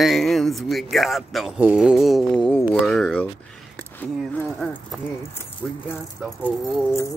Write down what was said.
Hands, we got the whole world in our hands. We got the whole.